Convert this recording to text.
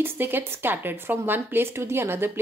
They get scattered from one place to the another place.